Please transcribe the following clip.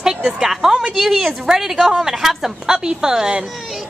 Take this guy home with you. He is ready to go home and have some puppy fun.